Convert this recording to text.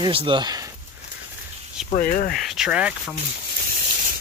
Here's the sprayer track from